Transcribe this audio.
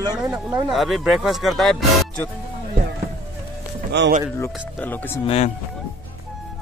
अभी ब्रेकफास्ट करता है। Oh, what look the location, man.